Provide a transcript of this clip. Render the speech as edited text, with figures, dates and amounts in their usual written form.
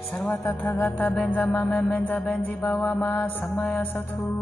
Sarva Tathagata Benza Mame Menza Benzi Bawa Ma Samaya Sathu.